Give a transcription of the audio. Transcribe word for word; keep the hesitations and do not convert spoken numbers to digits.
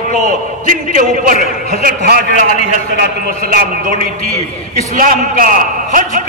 को जिनके ऊपर हजरत हाजरा अलैहिस्सलाम दौड़ी थी, इस्लाम का, हज।